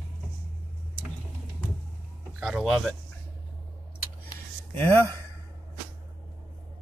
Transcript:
Gotta love it. Yeah.